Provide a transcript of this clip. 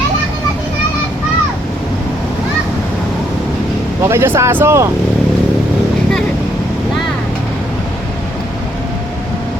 Huwag kayo dyan sa aso. Na.